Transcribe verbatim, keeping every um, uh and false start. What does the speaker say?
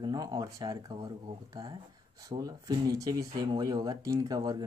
नौ और चार का वर्ग होता है सोलह। फिर नीचे भी सेम वही होगा, तीन का वर्ग।